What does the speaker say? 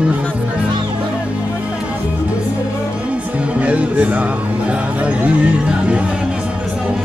El de la mirada limpia.